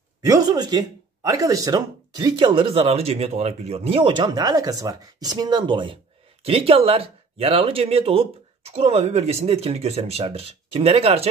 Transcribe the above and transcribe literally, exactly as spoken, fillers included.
Biliyorsunuz ki arkadaşlarım Kilikyalıları zararlı cemiyet olarak biliyor. Niye hocam? Ne alakası var? İsminden dolayı. Kilikyalılar yararlı cemiyet olup Çukurova ve bölgesinde etkinlik göstermişlerdir. Kimlere karşı?